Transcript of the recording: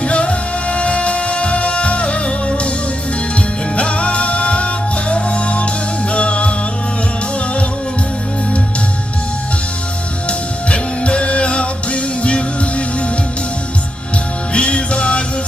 Young, and I'm older now. And there have been beauties these eyes have